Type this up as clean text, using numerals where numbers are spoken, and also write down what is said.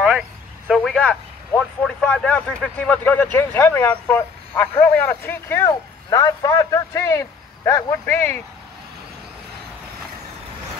All right, so we got 145 down, 3:15 left to go. We got James Henry out in front. Currently on a TQ, 9-5-13. That would be